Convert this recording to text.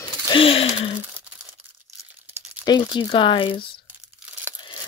Thank you guys.